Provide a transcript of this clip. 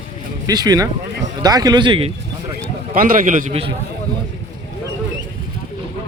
पिशवी ना 10 किलोची आहे की 15 किलोची पिशवी?